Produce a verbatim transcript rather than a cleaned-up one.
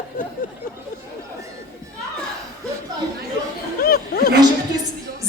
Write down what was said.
Може, хтось.